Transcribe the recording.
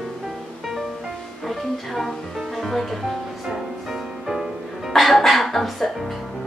I can tell. I have like a sense. I'm sick.